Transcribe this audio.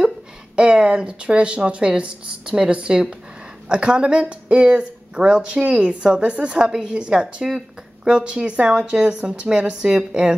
And the traditional tomato soup. A condiment is grilled cheese. So this is hubby. He's got two grilled cheese sandwiches, some tomato soup, and